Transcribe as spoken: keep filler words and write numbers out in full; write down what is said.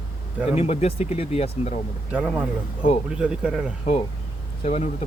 त्याला त्यांनी मध्यस्थी केली होती या संदर्भामध्ये. त्याला मारलं? हो. पोलीस अधिकाऱ्याला? हो, सेवानिवृत्त.